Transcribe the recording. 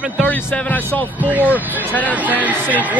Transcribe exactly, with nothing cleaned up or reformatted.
thirty-seven, I saw four ten out of ten sitting.